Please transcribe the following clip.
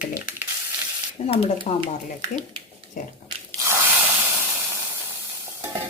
നമ്മുടെ സാമ്പാറിലേക്ക് ചേർക്കാം.